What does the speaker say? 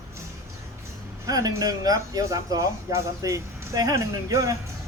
511ครับเอว32ยาว34ได้511เยอะนะ